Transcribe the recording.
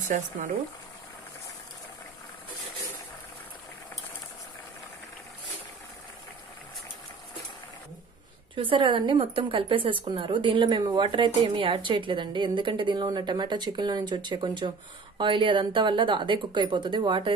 చేస్తున్నారు. చూసారు కదండి, మొత్తం కలిపేసేసుకున్నారు. దీనిలో మేము వాటర్ అయితే ఏమీ యాడ్ చేయట్లేదండి, ఎందుకంటే దీనిలో ఉన్న టమాటా చికెన్లో నుంచి వచ్చే కొంచెం ఆయిల్ అదంతా వల్ల అదే కుక్ అయిపోతుంది. వాటర్.